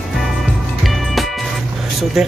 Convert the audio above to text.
So,